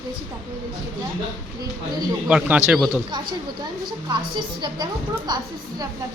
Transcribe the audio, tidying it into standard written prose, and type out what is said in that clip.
গেছি, তারপরে দেখছি এটা রেড বুলের লোগো। আর কাঁচের বোতল। কাঁচের বোতল। আমি বলছি কাঁচের সিরাপ, দেখো পুরো কাঁচের সিরাপ।